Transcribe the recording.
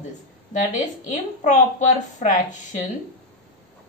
This, that is improper fraction.